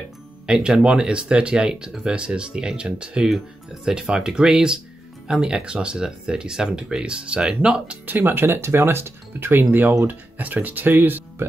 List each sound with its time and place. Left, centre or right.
0.5 s speech: centre
8.1 s speech: right